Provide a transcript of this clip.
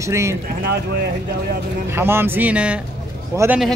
20. حمام زينة. وهذا.